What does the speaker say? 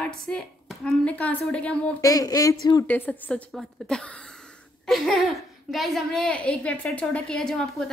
से हमने कहाँ से ऑर्डर किया वो ए झूठे, सच सच बात बता। गाइस हमने एक वेबसाइट से ऑर्डर किया जो हम आपको।